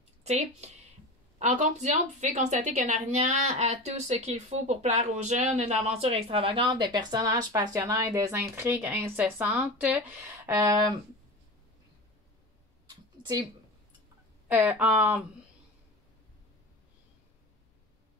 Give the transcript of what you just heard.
T'sais. En conclusion, vous pouvez constater que Narnia a tout ce qu'il faut pour plaire aux jeunes, une aventure extravagante, des personnages passionnants et des intrigues incessantes. En